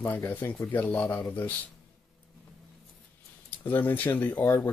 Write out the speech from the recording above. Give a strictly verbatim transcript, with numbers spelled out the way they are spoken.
Manga, I think, would get a lot out of this. As I mentioned, the artwork.